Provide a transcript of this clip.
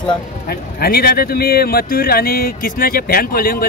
आणि दादा, तुम्ही मथुर आणि किसनाच्या फॅन फॉलोइंग.